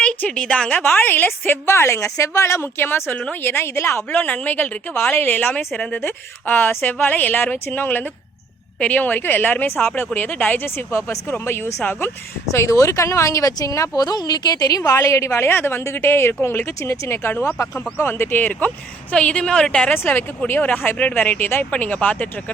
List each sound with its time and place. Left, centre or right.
0.3 s a woman's voice: centre
0.8 s speech: left
1.6 s speech: left
4.4 s speech: left
5.7 s a woman's voice: centre
6.0 s speech: left
12.5 s speech: left
14.9 s speech: left
19.2 s a woman's voice: centre
19.9 s speech: left